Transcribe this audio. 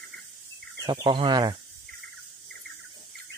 Sắp có hoa rồi.